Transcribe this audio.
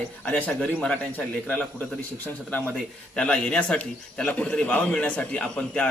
आणि अशा गरीब मराठ्यांच्या लेकराला कुठेतरी शिक्षण क्षेत्रामध्ये त्याला येण्यासाठी, त्याला कुठेतरी वाव मिळण्यासाठी आपण त्या.